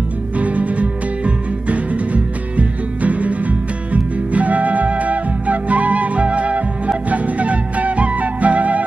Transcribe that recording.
(no speech)